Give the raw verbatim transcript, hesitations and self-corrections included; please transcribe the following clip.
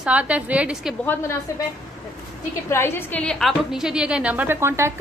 साथ है। रेट इसके बहुत मुनासिब है, ठीक है। प्राइसेस के लिए आप लोग नीचे दिए गए नंबर पे कांटेक्ट।